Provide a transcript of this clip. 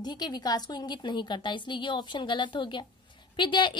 के विकास को इंगित नहीं करता, इसलिए ये ऑप्शन गलत हो गया। फिर दिया।